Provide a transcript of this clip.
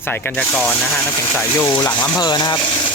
สายกัญญากรนะฮะน้ำแข็งใสอยู่หลังอำเภอนะครับ